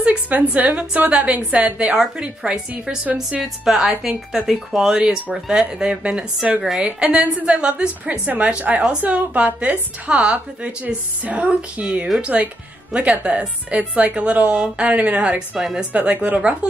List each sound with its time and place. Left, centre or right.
0.0 s a woman's voice: right